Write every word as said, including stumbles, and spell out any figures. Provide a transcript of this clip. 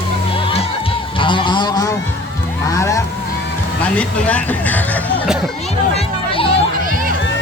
เอาเอาเอา มาแล้ว มานิดนึงแล้ว